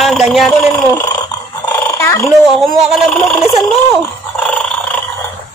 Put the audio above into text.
Ganyan. Kunin mo. Blue. O, kumuha ka ng blue. Bilisan mo.